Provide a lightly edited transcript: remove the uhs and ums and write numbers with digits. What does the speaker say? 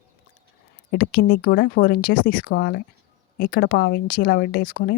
ఇటు కిందికి కూడా 4 ఇంచెస్ తీసుకోవాలి. ఇక్కడ పావు ఇంచి ఇలా పెట్టేసుకొని.